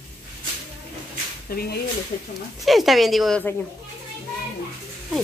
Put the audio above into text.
¿Está bien ahí o les echo más? Sí, está bien, digo yo, señor.